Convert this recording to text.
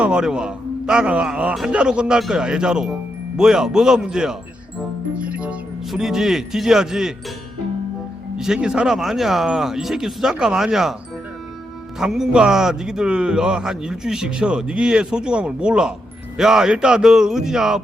말해봐. 딱 한 자로 끝날 거야. 애자로. 뭐야? 뭐가 문제야? 술이죠, 술. 술이지. 뒤져야지. 이 새끼 사람 아니야. 이 새끼 수장감 아니야. 당분간 니기들 한 일주일씩 쉬어. 니기의 소중함을 몰라. 야, 일단 너 어디냐?